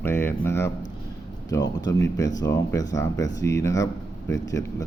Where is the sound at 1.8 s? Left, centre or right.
Centre.